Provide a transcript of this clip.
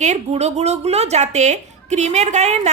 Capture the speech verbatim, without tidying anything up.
এর গুঁড়ো গুঁড়োগুলো যাতে ক্রিমের গায়ে না।